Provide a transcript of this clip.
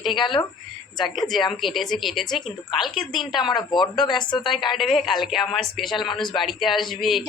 কেটে গেল, যাকে যেরম কেটেছে কেটেছে, কিন্তু কালকের দিনটা আমার বড্ড ব্যস্ততায় কাটবে। কালকে আমার স্পেশাল মানুষ বাড়িতে আসবে।